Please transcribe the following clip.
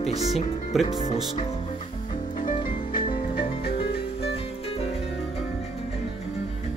T5 preto fosco.